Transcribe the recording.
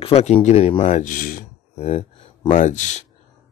Kifaa kingine ni maji, maji.